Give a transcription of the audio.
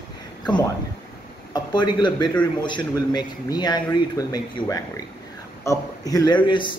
Come on. A particular bitter emotion will make me angry, it will make you angry. A hilarious